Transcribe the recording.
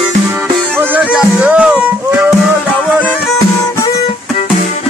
Ó ṣe gàdé o, ó làwọ́rí.